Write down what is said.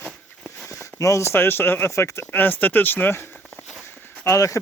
No, zostaje jeszcze efekt estetyczny, ale chyba.